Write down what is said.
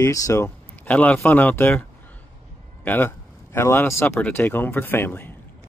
So had a lot of fun out there. Had a lot of supper to take home for the family.